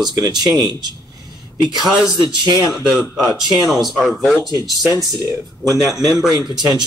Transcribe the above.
Is going to change. Because the channels are voltage sensitive, when that membrane potential